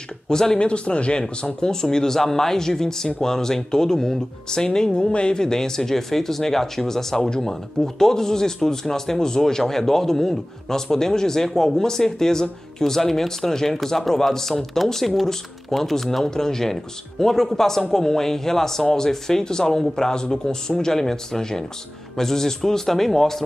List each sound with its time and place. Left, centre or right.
0.3 s speech: centre
0.6 s a man's voice: left
1.4 s speech: left